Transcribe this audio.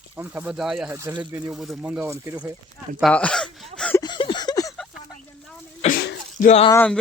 અમથા બધા આયા છે, જલેબી ને એવું બધું મંગાવવાનું કર્યું છે. અને જો આમ.